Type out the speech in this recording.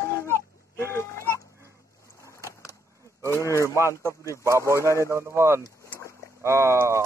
Wih, mantap nih babonnya nih teman-teman. Ah.